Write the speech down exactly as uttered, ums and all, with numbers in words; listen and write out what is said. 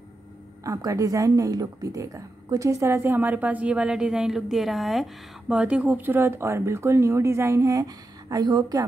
आपका डिज़ाइन नई लुक भी देगा। कुछ इस तरह से हमारे पास ये वाला डिज़ाइन लुक दे रहा है। बहुत ही खूबसूरत और बिल्कुल न्यू डिज़ाइन है। I hope कि आप।